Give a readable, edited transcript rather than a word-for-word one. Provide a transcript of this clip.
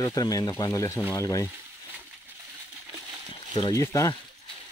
Tremendo cuando le hace uno algo ahí. Pero ahí está.